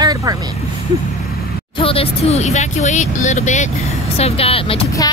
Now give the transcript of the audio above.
Fire department told us to evacuate a little bit. So I've got my two cats.